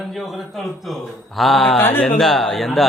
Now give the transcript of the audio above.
वगैरे तळतो. हा, यंदा यंदा.